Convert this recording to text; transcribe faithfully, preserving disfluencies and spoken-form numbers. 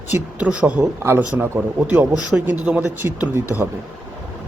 চিত্রসহ আলোচনা করো। অতি অবশ্যই কিন্তু তোমাদের চিত্র দিতে হবে।